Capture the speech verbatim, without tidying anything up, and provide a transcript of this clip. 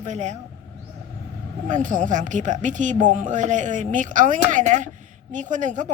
ไปแล้ว ประมาณสองสามคลิปอะวิธีบ่มเอยอะไรเอยมีเอาง่ายๆนะ มีคนหนึ่งเขาบอก